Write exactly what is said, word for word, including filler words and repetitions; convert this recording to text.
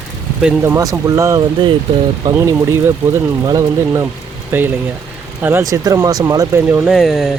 இப்போ இந்த மாதம் ஃபுல்லாக வந்து இப்போ பங்குனி முடியவே போது, மழை வந்து இன்னும் பெய்யலைங்க. அதனால் சித்திரை மாதம் மழை பெஞ்ச உடனே.